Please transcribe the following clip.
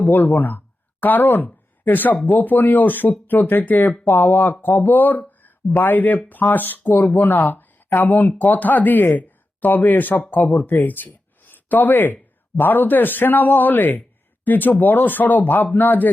বলবো না, কারণ এসব গোপনীয় সূত্র থেকে পাওয়া খবর বাইরে ফাঁস করব না এমন কথা দিয়ে তবে এসব খবর পেয়েছি। তবে ভারতের সেনামহলে কিছু বড় সড় ভাবনা যে